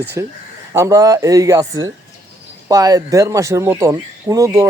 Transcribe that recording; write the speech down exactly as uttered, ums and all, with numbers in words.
আমরা এই গাছে প্রায় দেড় মাসের মতন কোনো ধরনের।